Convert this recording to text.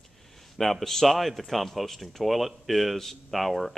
Now, beside the composting toilet is our